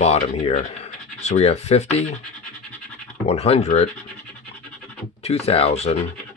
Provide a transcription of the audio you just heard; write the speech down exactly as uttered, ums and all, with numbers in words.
Bottom here. So we have fifty, one hundred, two thousand,